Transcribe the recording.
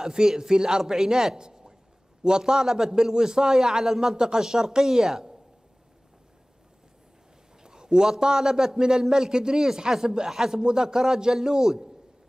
في الأربعينات، وطالبت بالوصاية على المنطقة الشرقية، وطالبت من الملك إدريس حسب مذكرات جلود.